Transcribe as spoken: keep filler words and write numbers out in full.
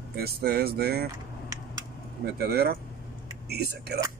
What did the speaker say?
Este es de metedera y se queda.